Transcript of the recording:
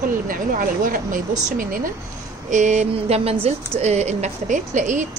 اللي بنعمله على الورق ما يبوظش مننا. لما نزلت المكتبات لقيت.